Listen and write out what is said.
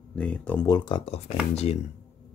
Nih, tombol cut off engine.